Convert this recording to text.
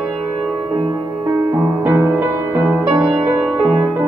(no speech)